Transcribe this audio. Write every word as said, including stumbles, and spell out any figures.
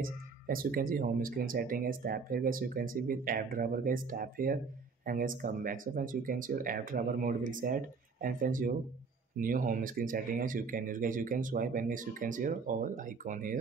As you can see home screen setting, guys, tap here guys, you can see with app drawer guys, tap here and guys come back. So friends, you can see your app drawer mode will set, and friends, your new home screen setting as you can use guys. You can swipe and guys you can see your all icon here.